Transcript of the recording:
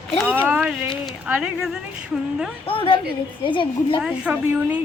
আরে আরে, কত অনেক সুন্দর। ও, দেখছি, ওই যে গুড লাক। সব ইউনিক।